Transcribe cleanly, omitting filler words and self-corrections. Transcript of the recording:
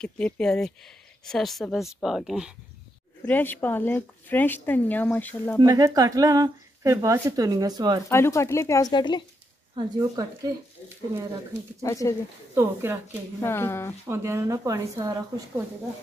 कितने प्यारे सरसब्ज़ बाग हैं। फ्रेश पालक, फ्रेश धनिया, माशाल्लाह। मैं क्या कट ला ना, फिर बाद च धोनी सवार। आलू कट ले, प्याज कट ले। हाँ जी, वो कट के ते मैं रखनी किचन। अच्छा जी। धो के रख के आई। आंदियां ना पानी सारा खुश्क हो जाएगा।